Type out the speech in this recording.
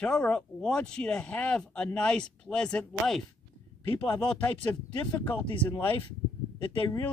Torah wants you to have a nice, pleasant life. People have all types of difficulties in life that they really